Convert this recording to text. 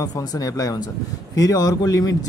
Function apply हुन्छ। फेरि अर्को लिमिट।